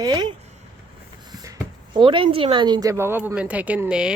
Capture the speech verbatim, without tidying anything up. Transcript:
오렌지만 이제 먹어보면 되겠네.